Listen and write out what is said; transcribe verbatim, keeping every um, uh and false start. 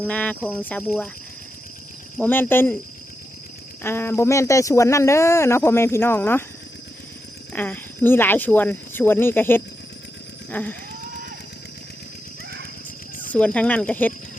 นาของสาบัว บ่แม่นแต่ อ่าบ่แม่นแต่สวนนั่นเด้อเนาะพ่อแม่พี่น้องเนาะ อ่ามีหลายสวนสวนนี่ก็เฮ็ด อ่า สวนทั้งนั้นก็เฮ็ด